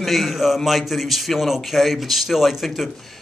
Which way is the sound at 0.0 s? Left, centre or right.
Centre.